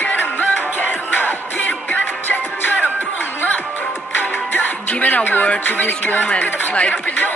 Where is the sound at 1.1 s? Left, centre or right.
Left.